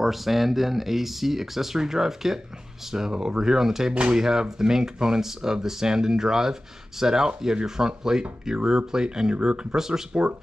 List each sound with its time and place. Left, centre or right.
0.0 s speech: centre
3.1 s speech: right
3.9 s speech: right
4.2 s speech: centre
9.8 s speech: centre